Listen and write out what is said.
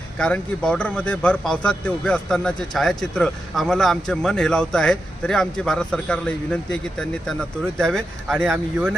कारण की बॉर्डरमध्ये भर पावसात ते उभे असतानाचे छायाचित्र आम्हाला आमचे मन हेलावत आहे. तरी आमची भारत सरकारला ही विनंती आहे की त्यांनी त्यांना त्वरित द्यावे आणि आम्ही UN.